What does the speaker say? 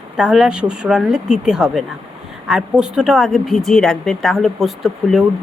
তাহলে আর সর্ষে রানলে তিতে হবে না। আর পোস্তটাও আগে ভিজিয়ে রাখবে, তাহলে পোস্ত ফুলে উঠবে।